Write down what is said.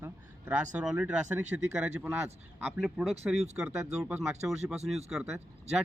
तर आज sir already रासायनिक शेती करायची, पण आज आपले product sir use करतायत, जवळपास मागच्या वर्षीपासून यूज करतायत. ज्या.